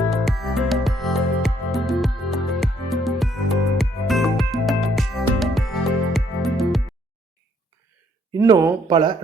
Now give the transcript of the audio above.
இன்னும் பல.